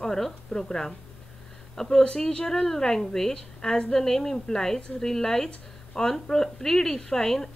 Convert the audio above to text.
or a program. A procedural language, as the name implies, relies on predefined